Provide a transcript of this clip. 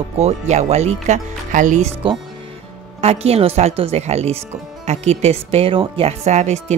Yahualica, Jalisco, aquí en los Altos de Jalisco. Aquí te espero, ya sabes,